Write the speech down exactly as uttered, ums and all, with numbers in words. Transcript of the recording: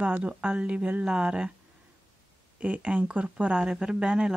Vado a livellare e a incorporare per bene la.